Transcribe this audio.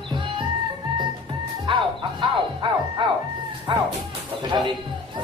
Au, au, au, au, au. Satu kali.